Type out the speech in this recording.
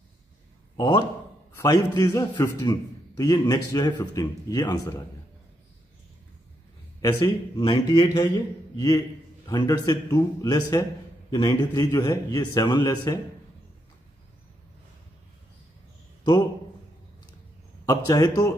और 5 3 15, तो ये नेक्स्ट जो है 15, ये आंसर आ गया। ऐसे ही 98 है, ये 100 से 2 लेस है, ये 93 जो है ये 7 लेस है। तो अब चाहे तो